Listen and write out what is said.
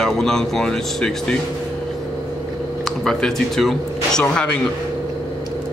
1460 by 52. So I'm having